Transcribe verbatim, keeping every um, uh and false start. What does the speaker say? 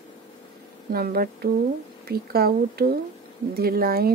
Number two, pick out the line.